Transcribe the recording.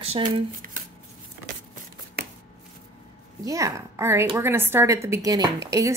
Yeah, all right, we're going to start at the beginning. Ace.